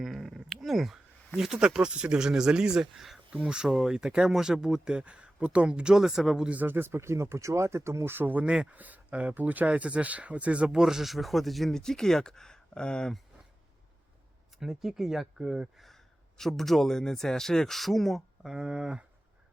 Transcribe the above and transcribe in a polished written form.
Ну, ніхто так просто сюди вже не залізе, тому що і таке може бути. Потім бджоли себе будуть завжди спокійно почувати, тому що вони, получається, це ж оцей забор же ж виходить, він не тільки як, щоб бджоли не це, а ще як шумо.